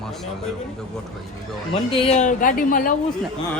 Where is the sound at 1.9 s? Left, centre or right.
Left.